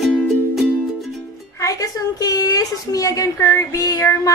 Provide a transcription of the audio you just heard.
Hi Kasungkis! It's me again, Kirby, your